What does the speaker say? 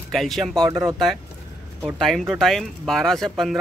Calcium powder होता है और time to time 12 से 15।